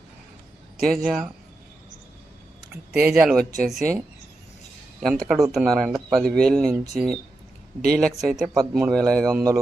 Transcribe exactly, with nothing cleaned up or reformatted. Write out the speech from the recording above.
తేజ తేజాలు వచ్చేసి ఎంత కడుగుతున్నారంటే పదివేల నుంచి, డీలక్స్ అయితే పదమూడు వేల ఐదు వందలు.